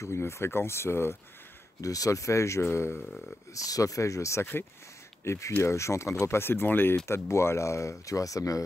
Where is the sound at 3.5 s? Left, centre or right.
Left.